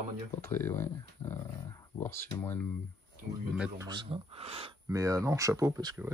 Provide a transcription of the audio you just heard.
Pas très, ouais. Voir s'il y a moyen de mettre tout ça. Mais non, chapeau, parce que ouais,